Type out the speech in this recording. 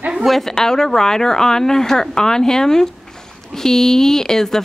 Without a rider on him, he is the